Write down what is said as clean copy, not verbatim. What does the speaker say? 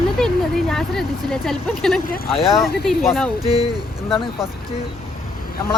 തിരിഞ്ഞത് ഞാൻ ശ്രദ്ധിച്ചില്ല. ചെലപ്പോ ഇങ്ങനൊക്കെ തിരിയണാവും. ഫസ്റ്റ് എന്താണ്, ഫസ്റ്റ് നമ്മളെ.